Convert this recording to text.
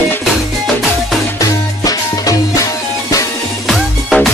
(no speech)